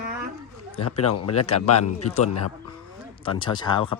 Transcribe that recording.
นะครับพี่น้องบรรยากาศบ้านพี่ต้นนะครับ ตอนเช้าๆครับ